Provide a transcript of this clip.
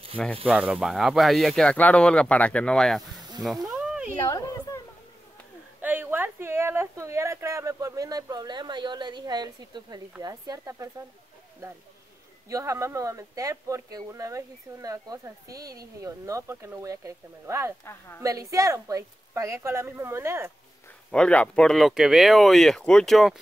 No es Estuardo, va. Ah, pues ahí ya queda claro, Olga, para que no vaya. No. No, ¿Y la Olga ya sabe más o menos? E igual si ella lo estuviera, créame, por mí no hay problema. Yo le dije a él, si tu felicidad es cierta persona, dale. Yo jamás me voy a meter porque una vez hice una cosa así y dije yo, no, porque no voy a querer que me lo haga. Ajá. Me lo hicieron, pues, pagué con la misma moneda. Olga, por lo que veo y escucho,